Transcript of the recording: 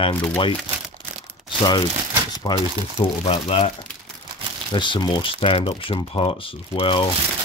the weight. So I suppose they've thought about that. There's some more stand option parts as well.